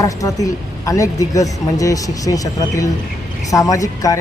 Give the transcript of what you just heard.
महाराष्ट्रातील अनेक दिग्गज म्हणजे शिक्षण क्षेत्रातील, सामाजिक कार्य.